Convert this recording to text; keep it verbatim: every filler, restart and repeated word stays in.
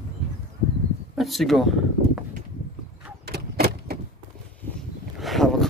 Let's go. Have a